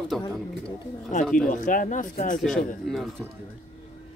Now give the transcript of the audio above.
אותנו, כאילו. כאילו אחרי הנפטה זה שווה. נכון.